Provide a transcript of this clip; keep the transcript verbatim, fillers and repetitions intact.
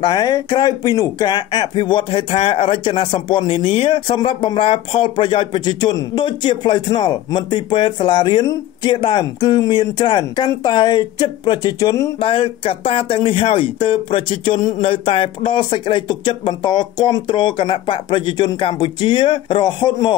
ដែរ។ ក្រៅពីនោះ ការអភិវឌ្ឍហេដ្ឋារចនាសម្ព័ន្ធនានាសម្រាប់បម្រើផលប្រយោជន៍ប្រជាជន ដូចជាផ្លូវថ្នល់ មន្ទីរពេទ្យ សាលារៀនជាដើម គឺមានច្រើនកាន់តែជិតប្រជាជន ដែលកត្តាទាំងនេះហើយទើបប្រជាជននៅតែផ្ដល់សេចក្តីទុកចិត្តបន្តគាំទ្រគណបក្សប្រជាជនកម្ពុជារហូតមក។